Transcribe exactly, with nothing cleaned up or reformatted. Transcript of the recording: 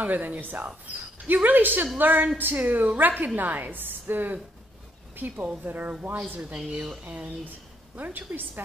Than yourself. You really should learn to recognize the people that are wiser than you and learn to respect.